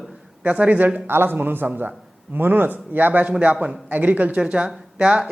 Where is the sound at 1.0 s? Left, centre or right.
Right.